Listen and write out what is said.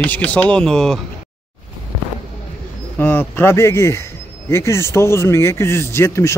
Ички салону, пробеги 209 270.